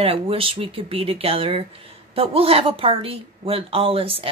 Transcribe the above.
I wish we could be together, but we'll have a party when all this